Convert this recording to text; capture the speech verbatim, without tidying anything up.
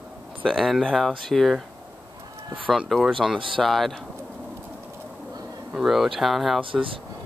It's the end house here. The front door's on the side. A row of townhouses.